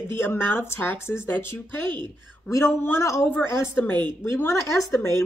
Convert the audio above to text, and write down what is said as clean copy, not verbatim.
The amount of taxes that you paid. We don't want to overestimate. We want to estimate.